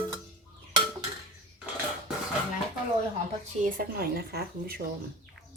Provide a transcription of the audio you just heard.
จากนั้นก็โรยหอมผักชีสักหน่อยนะคะคุณผู้ชม